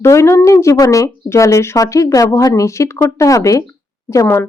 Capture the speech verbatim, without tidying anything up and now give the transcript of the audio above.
দৈনন্দিন জীবনে জলের সঠিক ব্যবহার নিশ্চিত করতে হবে, যেমন।